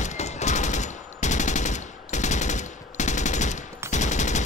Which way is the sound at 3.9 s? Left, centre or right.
Left.